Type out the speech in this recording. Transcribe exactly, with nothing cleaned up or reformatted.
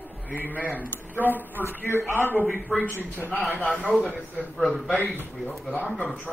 Amen. Don't forget, I will be preaching tonight. I know that it says Brother Bays will, but I'm gonna try.